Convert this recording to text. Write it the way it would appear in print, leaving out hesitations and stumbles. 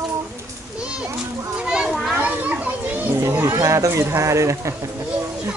มีท่าต้องมีท่าด้วยนะ